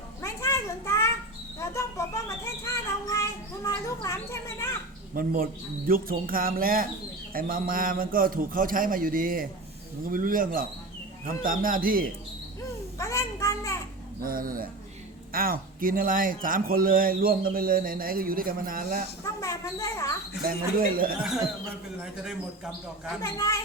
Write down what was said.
ไม่ใช่หลวงตา เราต้องปกป้องประเทศชาติเราไงมันมาลุกล้ำใช่ไหมนะ มันหมดยุคสงครามแล้ว ไอ้มามามันก็ถูกเขาใช้มาอยู่ดี มันก็ไม่รู้เรื่องหรอกทำตามหน้าที่ อืมก็เล่นกันแหละ เออนั่นแหละอ้าวกินอะไรสามคนเลยร่วมกันไปเลยไหนๆก็อยู่ด้วยกันมานานแล้ว ต้องแบ่งมันด้วยเหรอ แบ่งมันด้วยเลย ไม่เป็นไรจะได้หมดกรรมต่อกัน ไม่เป็นไร